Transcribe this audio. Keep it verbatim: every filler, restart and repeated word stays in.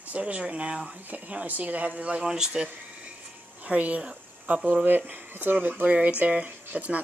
So there it is right now. You can't really see because I have the light on just to hurry it up a little bit. It's a little bit blurry right there. That's not.